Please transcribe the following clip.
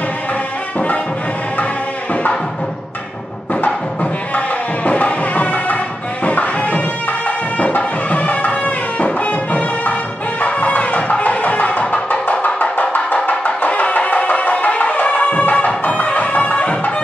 (no speech)